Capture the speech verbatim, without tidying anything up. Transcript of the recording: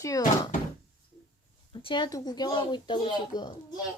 시우야. 재아도 구경하고 있다고 지금.